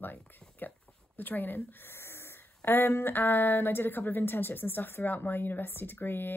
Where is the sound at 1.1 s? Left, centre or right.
Left.